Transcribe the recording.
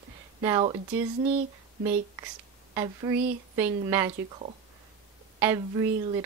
Now, Disney makes everything magical. Every little